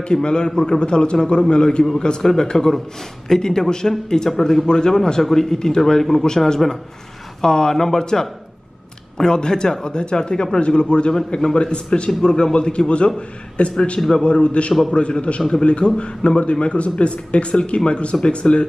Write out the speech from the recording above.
কি? ম্যালওয়্যার প্রকারভেদ আলোচনা করো, ম্যালওয়্যার কীভাবে কাজ করে ব্যাখ্যা করো। এই তিনটা কোশ্চেন এই চ্যাপ্টার থেকে পড়ে যাবেন, আশা করি এই তিনটার বাইরে কোনো কোশ্চেন আসবে না। নাম্বার 4, মানে অধ্যায় 4 থেকে আপনারা যেগুলো পড়ে যাবেন, 1 নম্বরে স্প্রেডশিট প্রোগ্রাম বলতে কি বোঝো, স্প্রেডশিট ব্যবহারের উদ্দেশ্য বা প্রয়োজনীয়তা সংক্ষেপে লিখো। নাম্বার 2, মাইক্রোসফট এক্সেল কি, মাইক্রোসফট এক্সেলের